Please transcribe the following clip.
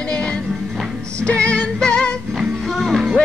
In. Stand back.